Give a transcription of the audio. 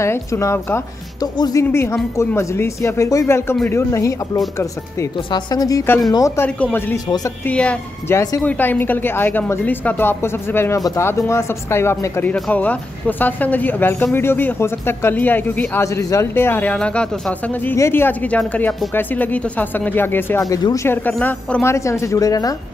है चुनाव का, तो उस दिन भी हम कोई मजलिस या फिर कोई welcome video नहीं अपलोड कर सकते। तो साध संगत जी कल 9 तारीख को मजलिस हो सकती है। जैसे कोई टाइम निकल के आएगा मजलिस का तो आपको सबसे पहले मैं बता दूंगा। सब्सक्राइब आपने कर ही रखा होगा। तो साध संगत जी welcome video भी हो सकता है कल ही आए, क्योंकि आज रिजल्ट है हरियाणा का। तो साध संगत जी ये थी आज की जानकारी, आपको कैसी लगी तो साध संगत जी आगे से आगे जरूर शेयर करना और हमारे चैनल से जुड़े रहना।